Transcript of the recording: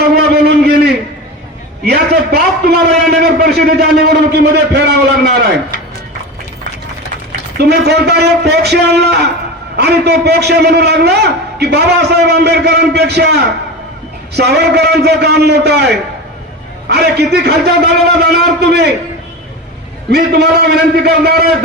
भगवा बोलून गेली. याचं पाप तुम्हाला या नगर परिषदेच्या निवडणुकीमध्ये फेडावं लागणार आहे. तुम्ही कोणता एक पोक्षे आणला आणि तो पोक्षे म्हणू लागला की बाबासाहेब आंबेडकरांपेक्षा सावरकरांचं काम मोठं आहे. अरे, किती खालच्या दाव्याला जाणार तुम्ही? मी तुम्हाला विनंती करणार आहे.